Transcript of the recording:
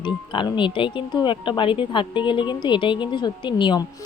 কারণ এটাই কিন্তু একটা বাড়িতে থাকতে গেলে কিন্তু এটাই কিন্তু সত্যি নিয়ম।